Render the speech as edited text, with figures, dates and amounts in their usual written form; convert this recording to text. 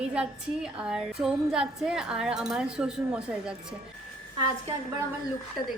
যাচ্ছি আর সোম যাচ্ছে আর আমার শ্বশুর মশাই যাচ্ছে। আর আজকে একবার আমার লুকটা।